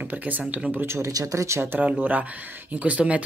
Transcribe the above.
Perché sentono bruciore eccetera eccetera. Allora in questo metodo.